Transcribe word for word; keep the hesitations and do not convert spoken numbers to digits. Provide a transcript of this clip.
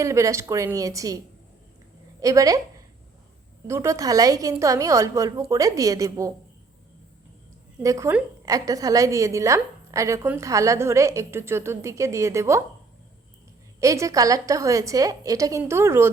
Brush করে নিয়েছি। এবারে দুটো থালাই কিন্তু আমি অল্প অল্প করে দিয়ে দেব। দেখুন, একটা থালায় দিয়ে দিলাম, আর এরকম থালা ধরে একটু চতুর্দিকে দিয়ে দেব। এই যে কালারটা হয়েছে, এটা কিন্তু রোদ।